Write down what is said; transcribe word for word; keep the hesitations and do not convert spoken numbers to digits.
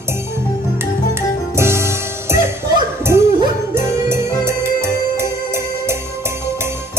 别管分离。